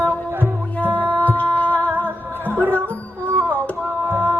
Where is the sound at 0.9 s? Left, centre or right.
Left.